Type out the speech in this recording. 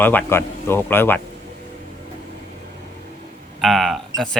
600 วัตต์ก่อนตัว 600 วัตต์ กระแส